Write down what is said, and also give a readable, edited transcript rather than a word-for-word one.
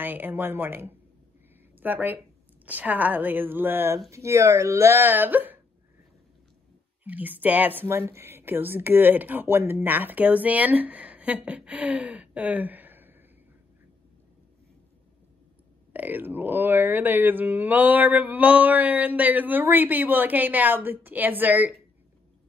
And one morning. Is that right? Charlie is love, pure love. When he stabs someone, it feels good when the knife goes in. There's more, there's more, more, and there's three people that came out of the desert.